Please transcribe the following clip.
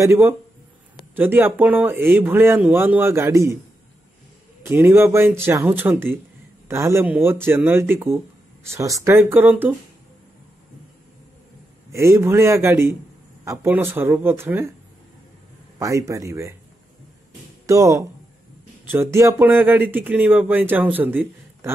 ପାରିବ। ଯଦି ଆପଣ ଏଇଭଳିଆ ନୂଆ ନୂଆ ଗାଡ଼ି କିଣିବା ପାଇଁ ଚାହୁଁଛନ୍ତି, ତାହେଲେ ମୋ ଚ୍ୟାନେଲଟିକୁ ସବସ୍କ୍ରାଇବ୍ କରନ୍ତୁ। ଏଇଭଳିଆ ଗାଡ଼ି ଆପଣ ସର୍ବପ୍ରଥମେ ପାଇପାରିବେ। ତ ଯଦି ଆପଣ ଏ ଗାଡ଼ିଟି କିଣିବା ପାଇଁ ଚାହୁଁଛନ୍ତି।